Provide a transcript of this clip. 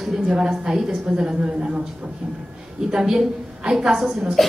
Quieren llevar hasta ahí después de las 9 de la noche, por ejemplo. Y también hay casos en los que